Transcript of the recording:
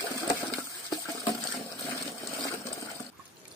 (no speech)